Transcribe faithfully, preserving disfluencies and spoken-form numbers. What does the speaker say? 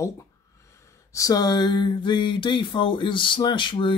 So the default is slash root.